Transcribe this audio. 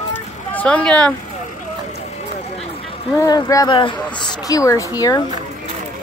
So I'm gonna grab a skewer here.